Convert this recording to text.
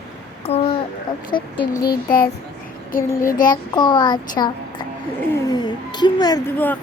Gilide kovaçak. Kim verdi bu?